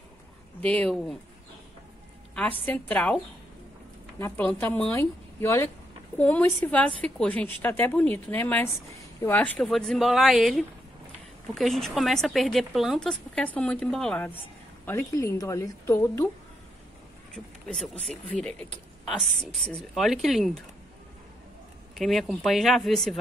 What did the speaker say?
Deu a central na planta mãe. E olha como esse vaso ficou, gente. Tá até bonito, né? Mas eu acho que eu vou desembolar ele, porque a gente começa a perder plantas porque elas estão muito emboladas. Olha que lindo, olha ele todo. Deixa eu ver se eu consigo virar ele aqui. Assim, pra vocês verem. Olha que lindo. Quem me acompanha já viu esse vaso.